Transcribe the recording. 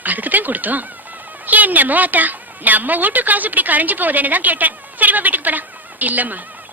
அதுக்கு தான் கொடுத்தோம். என்னமோ ஆத்தா, நம்ம வீட்டு காசு இப்படி கரைஞ்சு போகுதுன்னு தான் கேட்டேன். சரிவா, வீட்டுக்கு போலாம். இல்லம்மா.